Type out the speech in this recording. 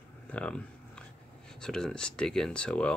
So it doesn't stick in so well.